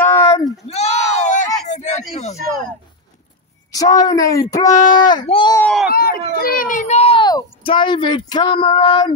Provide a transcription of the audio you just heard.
No extradition! Tony Blair! War criminal! David Cameron!